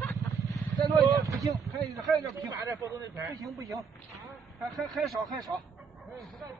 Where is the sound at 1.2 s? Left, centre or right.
Right.